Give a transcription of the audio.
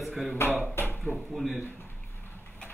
Careva propuneri?